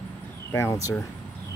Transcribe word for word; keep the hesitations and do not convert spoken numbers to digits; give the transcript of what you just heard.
balancer.